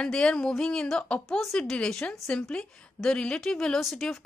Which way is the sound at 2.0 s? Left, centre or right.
Centre.